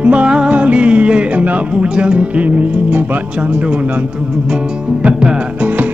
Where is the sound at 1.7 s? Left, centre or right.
Centre.